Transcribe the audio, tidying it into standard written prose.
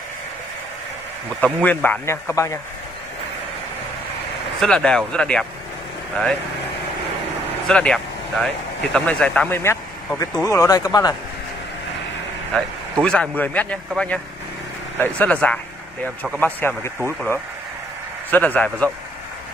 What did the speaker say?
Một tấm nguyên bản nha các bác nha. Rất là đều, rất là đẹp. Đấy. Rất là đẹp. Đấy, thì tấm này dài 80 m. Còn cái túi của nó đây các bác này. Đấy, túi dài 10 m nhé các bác nhé. Đấy, rất là dài. Để em cho các bác xem vào cái túi của nó. Rất là dài và rộng.